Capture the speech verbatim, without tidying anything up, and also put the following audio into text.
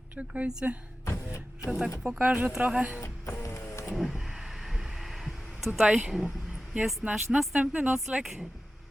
Czekajcie, że tak pokażę trochę. Tutaj jest nasz następny nocleg.